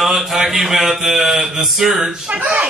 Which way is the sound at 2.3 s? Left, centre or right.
Right.